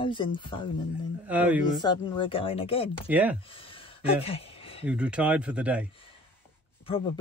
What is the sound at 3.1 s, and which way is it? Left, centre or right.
Speech, centre.